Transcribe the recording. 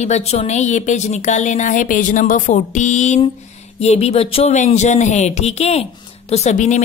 बच्चों ने ये पेज निकाल लेना है, पेज नंबर 14। ये भी बच्चों व्यंजन है, ठीक है। तो सभी ने।